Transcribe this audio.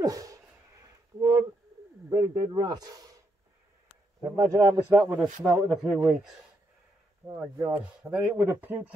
One very dead rat. Imagine how much that would have smelt in a few weeks. Oh my God. And then it would have putrefied.